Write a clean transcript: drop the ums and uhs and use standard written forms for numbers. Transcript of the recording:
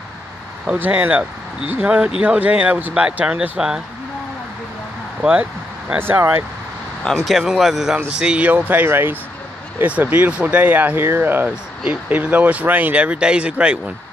Hold your hand up. You hold your hand up with your back turned. That's fine. You don't like video, huh? What? That's all right. I'm Kevin Weathers. I'm the CEO of PayRaise. It's a beautiful day out here. Even though it's rained, every day's a great one.